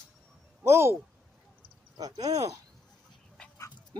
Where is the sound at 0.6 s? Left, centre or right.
Right.